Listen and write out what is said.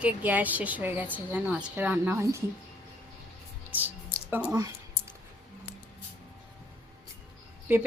Gas শেষ হয়ে গেছে জানো, আজকে রান্না হয়নি। পেঁপে।